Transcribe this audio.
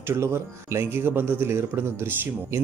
മറ്റുള്ളവർ ലൈംഗിക ബന്ധത്തിൽ ഏർപ്പെടുന്ന ദൃശ്യമോ.